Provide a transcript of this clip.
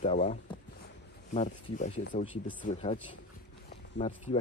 Pytała. Martwiła się, co u ciebie słychać. Martwiła.